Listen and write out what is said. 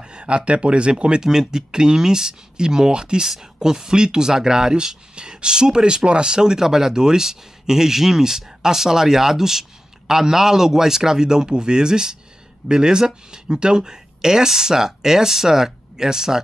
Até, por exemplo, cometimento de crimes e mortes, conflitos agrários, superexploração de trabalhadores em regimes assalariados, análogo à escravidão por vezes, beleza? Então, essa